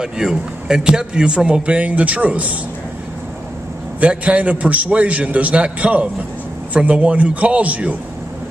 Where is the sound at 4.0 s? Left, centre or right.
Right.